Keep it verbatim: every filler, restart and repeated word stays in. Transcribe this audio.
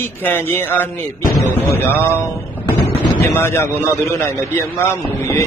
ခံခြင်းအားနှင့်ပြည့်စုံသောကြောင့် ပြစ်မှားကြကုန်သောသူတို့၌ မပြစ်မှားမူ၍